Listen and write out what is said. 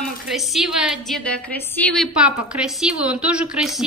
Мама красивая, деда красивый, папа красивый, он тоже красивый.